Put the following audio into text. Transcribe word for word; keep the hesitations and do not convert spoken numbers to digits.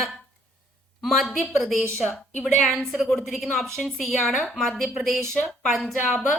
മധ്യപ്രദേശ്. ഇവിടെ ആൻസർ കൊടുത്തിരിക്കുന്ന option C ആണ്, മധ്യപ്രദേശ്, പഞ്ചാബ്.